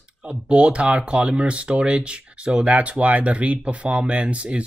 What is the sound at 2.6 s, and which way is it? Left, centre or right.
Speech, right.